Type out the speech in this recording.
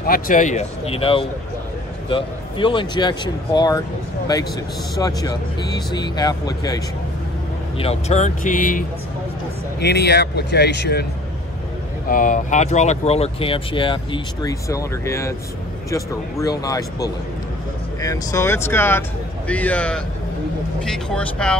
I tell you, you know, the fuel injection part makes it such an easy application. You know, turnkey, any application, hydraulic roller camshaft, E-Street cylinder heads, just a real nice bullet. And so it's got the peak horsepower.